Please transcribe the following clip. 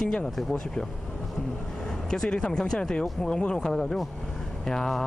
신기한 것 같아요. 보십시오. 계속 이렇게 하면 경찰한테 욕 가다가지고. 야.